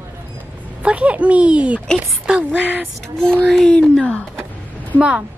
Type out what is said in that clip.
Look at me. It's the last one. Mom.